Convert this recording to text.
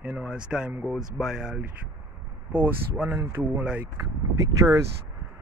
You know, as time goes by, I'll post one and two like pictures.